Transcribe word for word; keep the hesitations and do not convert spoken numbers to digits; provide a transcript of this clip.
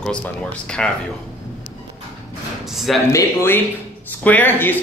Ghostman works Carview. This is at Maple Leaf Square. He's